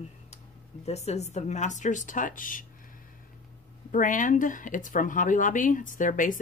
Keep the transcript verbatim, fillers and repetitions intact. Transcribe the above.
This is the Master's Touch brand. It's from Hobby Lobby. It's their basic.